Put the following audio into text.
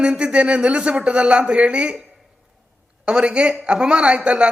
ನಿಂತಿದ್ದೇನೆ, ನಿಲ್ಲಿಸಿಬಿಟ್ಟದಲ್ಲ ಅಂತ ಹೇಳಿ ಅವರಿಗೆ ಅಪಮಾನ ಆಯ್ತಲ್ಲ.